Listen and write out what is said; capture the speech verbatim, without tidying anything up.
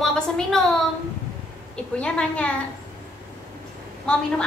Mau pesan minum, ibunya nanya, mau minum.